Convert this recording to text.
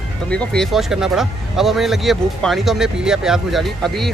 तो मेरे को फेस वॉश करना पड़ा। अब हमें लगी है भूख, पानी तो हमने पी लिया, प्यास बुझा ली। अभी।